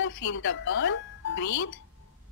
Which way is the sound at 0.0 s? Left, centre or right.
Left.